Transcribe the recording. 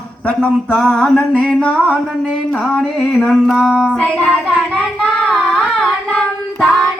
தன்னம் தானே நானே நானே நன்னா. செய்தார் தனநானம்.